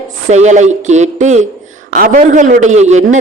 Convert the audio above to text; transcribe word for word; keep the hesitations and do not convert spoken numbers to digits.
செயலை கேட்டு அவர்களுடைய எண்ண.